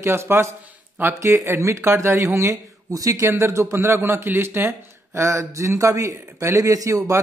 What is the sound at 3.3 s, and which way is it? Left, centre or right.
Speech, right.